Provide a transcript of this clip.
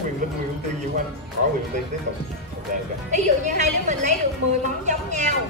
Quyền Linh quyền ưu tiên gì không anh? Có quyền ưu tiên tiếp tục. Ok. Ví dụ như hai đứa mình lấy được 10 món giống nhau.